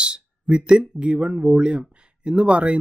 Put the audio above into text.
Within given volume എന്ന് പറയുന്നത്.